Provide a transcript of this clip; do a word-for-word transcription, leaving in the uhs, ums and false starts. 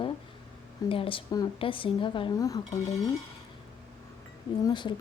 ಒಂದು ಎರಡು ಸ್ಪೂನ್ ಅಟ್ಟು ಶೇಂಗಾ ಕಾಳನ್ನು ಹಾಕ್ಕೊಂಡೀನಿ. ಇವನು ಸ್ವಲ್ಪ.